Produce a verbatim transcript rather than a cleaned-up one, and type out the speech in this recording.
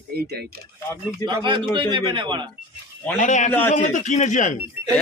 এইটা এইটা। পাবলিক যেটা বলবে ওটাই বের করবে। আরে একই সঙ্গে তো কিনেছি আমি।